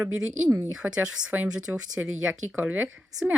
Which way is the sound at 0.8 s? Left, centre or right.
Centre.